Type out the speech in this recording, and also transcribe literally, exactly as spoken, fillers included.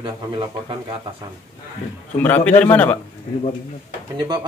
Sudah kami laporkan ke atasan. Sumber api dari mana, Pak? Penyebab. Penyebab.